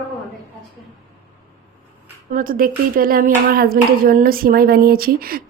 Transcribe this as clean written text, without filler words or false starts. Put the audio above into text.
তোমরা তো দেখতেই পেলে আমি আমার হাজব্যান্ডের জন্য সিমাই বানিয়েছি।